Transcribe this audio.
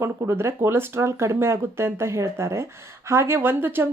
ಕುಡಿದ್ರೆ ಕೊಲೆಸ್ಟ್ರಾಲ್ ಕಡಿಮೆ ಆಗುತ್ತೆ ಅಂತ ಹೇಳ್ತಾರೆ. ಹಾಗೆ 1 ಚಮಚ.